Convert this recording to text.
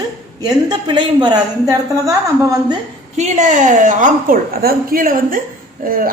எந்த பிழையும் வராது. இந்த இடத்துல தான் நம்ம வந்து கீழே ஆம்கோல், அதாவது கீழே வந்து